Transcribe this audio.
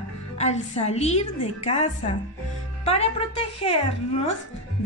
Al salir de casa para protegernos.